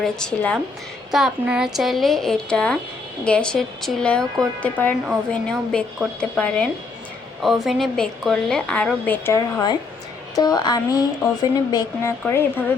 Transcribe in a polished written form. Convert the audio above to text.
করেছিলাম। তো আপনারা চাইলে এটা গ্যাসের চুলায়ও করতে পারেন, ওভেনেও বেক করতে পারেন। ওভেনে বেক করলে আরও বেটার হয়। তো আমি ওভেনে বেক না করে এভাবে।